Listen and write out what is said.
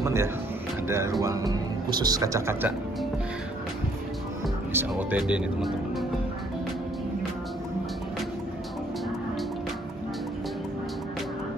Ya, ada ruang khusus kaca-kaca. Bisa OOTD nih teman-teman.